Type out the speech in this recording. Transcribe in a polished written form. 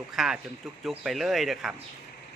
ลูกค้าจนจุกๆไปเลยเด้อครับ